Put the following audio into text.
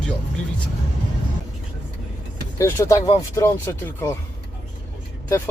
W Gliwicach. Jeszcze tak wam wtrącę tylko. Te